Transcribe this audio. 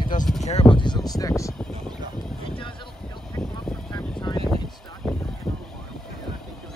It doesn't care about these little sticks. It does. It'll pick them up from time to time. They get stuck, and you'll give them a while.